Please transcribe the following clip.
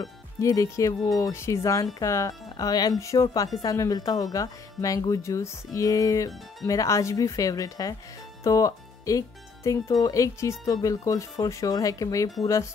ये देखिए वो शीज़ान का, I am sure Pakistan में मिलता होगा मैंगो जूस, ये मेरा आज भी फेवरेट है। तो एक चीज़ तो बिल्कुल फॉर श्योर है कि मैं ये पूरा।